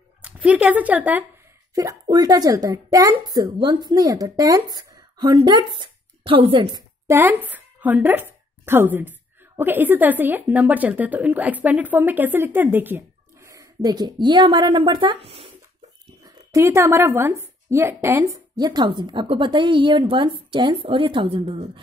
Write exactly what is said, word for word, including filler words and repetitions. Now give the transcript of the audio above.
फिर कैसे चलता है? फिर उल्टा चलता है, टेंस, वंस नहीं आता, tens, hundreds, thousands, tens, hundreds, thousands. Okay, इसी तरह से ये नंबर चलते हैं। तो इनको एक्सपेंडेड फॉर्म में कैसे लिखते हैं देखिए। देखिए ये हमारा नंबर था थ्री था हमारा वंस, ये टेंस, ये थाउजेंड। आपको पता ही है ये वंस, टेंस और ये थाउजेंड।